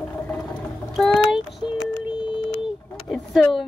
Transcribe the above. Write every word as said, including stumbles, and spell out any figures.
Hi, cutie. It's so